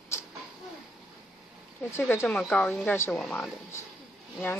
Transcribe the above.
这个这么高，应该是我妈的。娘。